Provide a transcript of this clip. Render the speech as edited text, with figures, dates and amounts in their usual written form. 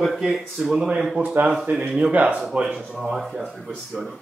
Perché secondo me è importante nel mio caso, poi ci sono anche altre questioni.